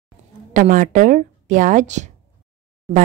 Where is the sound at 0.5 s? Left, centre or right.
Right.